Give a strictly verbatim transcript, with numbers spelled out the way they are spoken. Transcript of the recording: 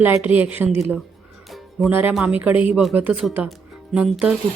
Flat reaction दिलं. होणाऱ्या मामीकडेही बघतच होता. नंतर.